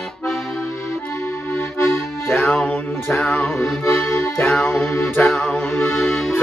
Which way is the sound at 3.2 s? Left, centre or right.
Centre.